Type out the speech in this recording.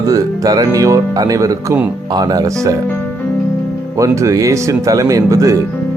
தரணியோர் அனைவருக்கும் ஆன அரசர். ஒன்று, இயேசுவின் தலைமை என்பது